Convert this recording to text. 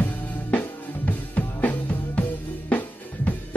(no speech)